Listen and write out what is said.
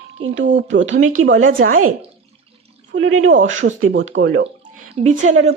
কিন্তু প্রথমে কি বলা যায়? ফুলরেণু অস্বস্তি বোধ করল। বিছানার।